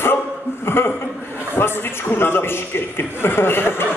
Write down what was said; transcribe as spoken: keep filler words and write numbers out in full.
Pastičku na pišky.